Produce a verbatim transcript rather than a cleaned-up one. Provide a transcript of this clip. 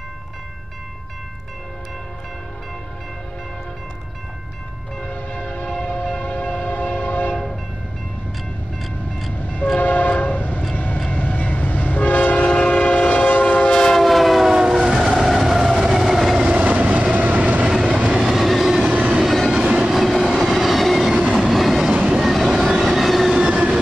(no speech)